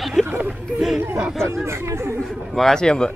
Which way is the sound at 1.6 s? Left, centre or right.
Right.